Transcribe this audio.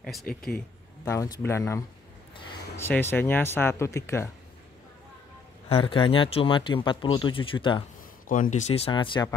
SEG tahun 96, cc nya 13, harganya cuma di 47 juta, kondisi sangat siap.